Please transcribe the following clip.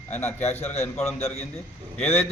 ఆయన క్యాషియర్గా ఎన్నుకోవడం జరిగింది. ఏదైతే